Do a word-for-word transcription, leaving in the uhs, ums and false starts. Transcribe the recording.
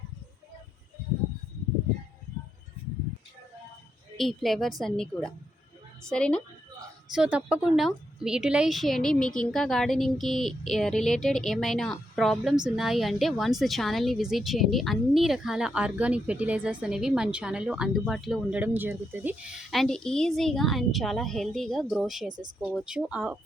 ఈ ఫ్లేవర్స్ అన్నీ కూడా, సరేనా? సో తప్పకుండా యూటిలైజ్ చేయండి. మీకు ఇంకా గార్డెనింగ్కి రిలేటెడ్ ఏమైనా ప్రాబ్లమ్స్ ఉన్నాయి అంటే వన్స్ ఛానల్ని విజిట్ చేయండి. అన్ని రకాల ఆర్గానిక్ ఫెర్టిలైజర్స్ అనేవి మన ఛానల్లో అందుబాటులో ఉండడం జరుగుతుంది. అండ్ ఈజీగా అండ్ చాలా హెల్తీగా గ్రో చేసేసుకోవచ్చు. ఆ.